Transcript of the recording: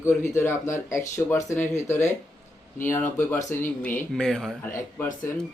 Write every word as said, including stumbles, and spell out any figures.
ওর ভিতরে আপনার একশো পার্সেন্টের ভিতরে নিরানব্বই পার্সেন্টই মেয়ে, মেয়ে হয়। আর এক পার্সেন্ট।